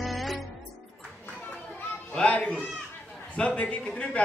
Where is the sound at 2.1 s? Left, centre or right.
Centre.